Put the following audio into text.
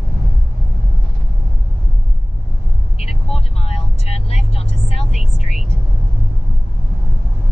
In a quarter mile, turn left onto South E Street.